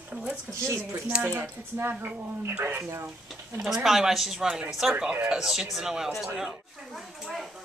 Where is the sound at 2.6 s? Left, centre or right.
Right.